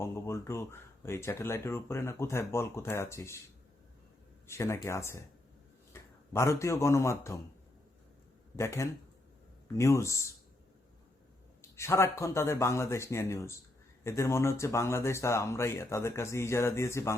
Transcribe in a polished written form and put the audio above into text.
বঙ্গবল্টু ওই স্যাটেলাইটের উপরে না কোথায়, বল কোথায় আছিস, সে নাকি আছে। ভারতীয় গণমাধ্যম দেখেন নিউজ, সারাক্ষণ তাদের বাংলাদেশ নিয়ে নিউজ। এদের মনে হচ্ছে বাংলাদেশ আমরাই তাদের কাছে ইজারা দিয়েছি।